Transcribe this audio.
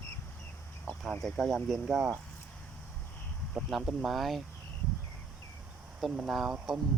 ออกถ่านเสร็จก็ยามเย็นก็ รดน้ำต้นไม้ ต้นมะนาวต้น